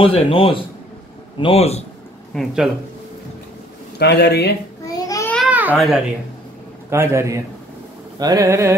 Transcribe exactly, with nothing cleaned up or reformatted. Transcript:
Knows है, nose nose. हम्म चलो, कहाँ जा रही है, कहाँ जा रही है, कहाँ जा रही है? अरे अरे।